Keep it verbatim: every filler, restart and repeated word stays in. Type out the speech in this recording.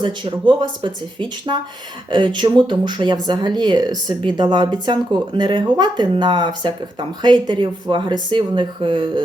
Позачергова, специфічна. Е, Чому? Тому що я взагалі собі дала обіцянку не реагувати на всяких там хейтерів, агресивних, е,